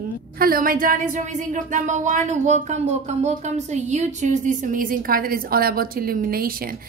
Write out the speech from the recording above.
Hello, my darlings, amazing group number one. Welcome, welcome, welcome. So you choose this amazing card that is all about illumination.